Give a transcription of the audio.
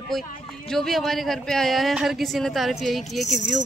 कोई जो भी हमारे घर पे आया है हर किसी ने तारीफ़ यही की है कि व्यू।